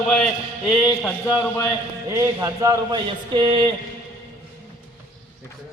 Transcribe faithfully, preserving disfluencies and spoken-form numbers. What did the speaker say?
रुपये, एक हजार रुपये, एक हजार रुपये एस के.